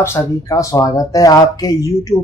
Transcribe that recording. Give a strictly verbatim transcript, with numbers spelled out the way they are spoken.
आप सभी का स्वागत है आपके यूट्यूब।